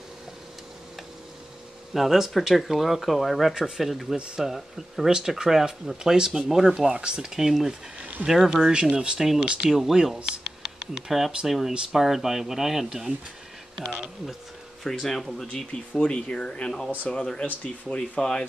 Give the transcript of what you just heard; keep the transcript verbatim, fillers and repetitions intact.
Now this particular loco I retrofitted with uh, Aristocraft replacement motor blocks that came with their version of stainless steel wheels. And perhaps they were inspired by what I had done uh, with, for example, the G P forty here and also other S D forty-fives.